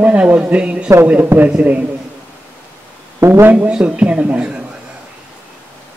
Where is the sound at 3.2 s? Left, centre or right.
Right.